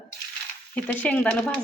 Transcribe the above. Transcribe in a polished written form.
इथं शेंगदाणं भाज.